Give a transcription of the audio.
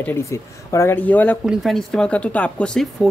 Battery से। और अगर ये वाला कूलिंग फ़ैन इस्तेमाल करते हो तो आपको सिर्फ 4